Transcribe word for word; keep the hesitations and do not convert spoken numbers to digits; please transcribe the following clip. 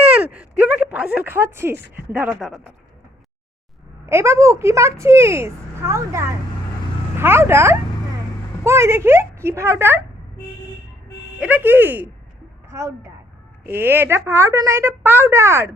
তুই আমাকে পাজল খাওয়াচ্ছিস? দাঁড়া দাঁড়া দাঁড়া। এই বাবু, কি মাখছিস? পাউডার। পাউডার? হ্যাঁ। কই দেখি, কি পাউডার? এটা কি? পাউডার। এ এটা পাউডার না, এটা পাউডার।